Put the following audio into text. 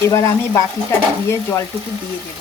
এবার আমি বাটিটা ধুয়ে জলটুকু দিয়ে দেব।